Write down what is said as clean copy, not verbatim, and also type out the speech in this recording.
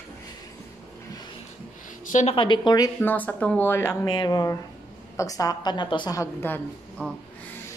So naka-decorate no sa tong wall ang mirror. Pagsaka na to sa hagdan. Oh.